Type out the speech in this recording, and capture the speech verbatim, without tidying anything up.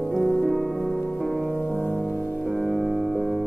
(no speech)